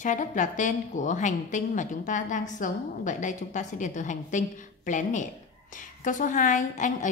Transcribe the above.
Trái đất là tên của hành tinh mà chúng ta đang sống. Vậy đây chúng ta sẽ điền từ hành tinh, planet. Câu số 2, anh ấy.